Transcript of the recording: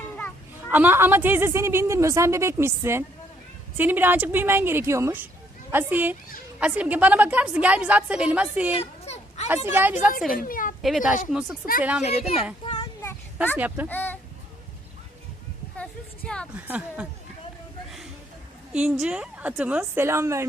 Ama teyze seni bindirmiyor. Sen bebekmişsin. Senin birazcık büyümen gerekiyormuş. Asil. Asil bana bakar mısın? Gel biz at sevelim Asil. Asil gel biz at sevelim. Evet aşkım, o sık sık selam veriyor değil mi? Nasıl yaptın? Hafifçe yaptı. İnci atımız selam vermiş.